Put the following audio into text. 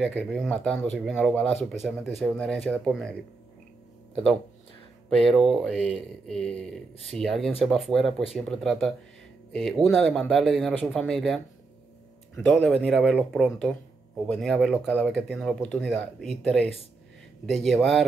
Que viven matando, si viven a los balazos, especialmente si hay una herencia de por medio. Perdón. Pero si alguien se va afuera, pues siempre trata, una, de mandarle dinero a su familia, dos, de venir a verlos pronto, o venir a verlos cada vez que tiene la oportunidad, y tres, de llevar.